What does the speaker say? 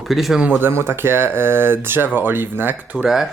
Kupiliśmy młodemu takie drzewo oliwne, które